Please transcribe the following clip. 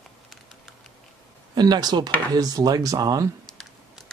And next we'll put his legs on.